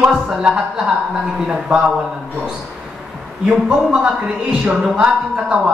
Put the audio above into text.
Sa lahat-lahat ng ipinagbawal ng Diyos. Yung pong mga creation ng ating katawan,